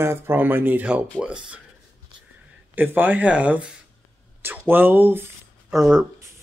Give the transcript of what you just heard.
Math problem I need help with. If I have 12 or